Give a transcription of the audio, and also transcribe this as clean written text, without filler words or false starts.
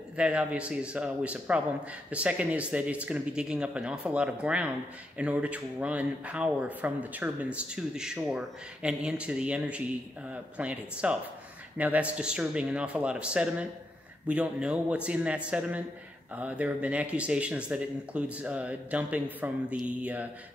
That obviously is always a problem. The second is that it's going to be digging up an awful lot of ground in order to run power from the turbines to the shore and into the energy plant itself. Now that's disturbing an awful lot of sediment. We don't know what's in that sediment. There have been accusations that it includes dumping from the